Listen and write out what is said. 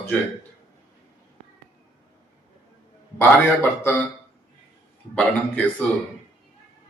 Subject భార్యాభర్త భరణం case.